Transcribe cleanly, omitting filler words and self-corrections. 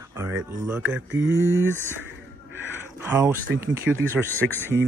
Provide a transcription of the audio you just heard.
All right, look at these. How stinking cute. These are 16.